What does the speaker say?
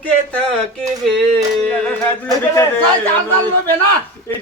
কে থাকিবে? চাল চাল লবে না।